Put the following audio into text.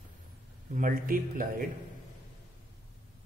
Multiplied.